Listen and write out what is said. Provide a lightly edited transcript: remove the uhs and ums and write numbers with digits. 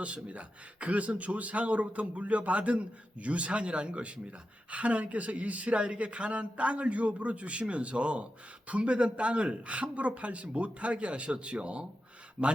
습니다. 그것은 조상으로부터 물려받은 유산이라는 것입니다. 하나님께서 이스라엘에게 가나안 땅을 유업으로 주시면서 분배된 땅을 함부로 팔지 못하게 하셨지요.